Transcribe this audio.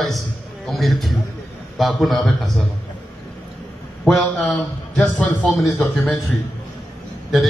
Ɔmo yɛ two, baako na abɛkasa no. Well, just 24 minutes documentary. Yɛde.